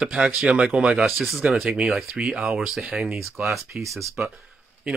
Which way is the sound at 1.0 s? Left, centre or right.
Centre.